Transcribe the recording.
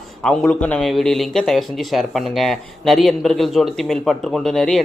அவங்களுக்கும் நம்ம வீடியோ லிங்கை தயவு செஞ்சு ஷேர் பண்ணுங்கள். நிறைய நண்பர்கள் ஜோதிடத்தின் மேல் பற்று கொண்டு நிறைய.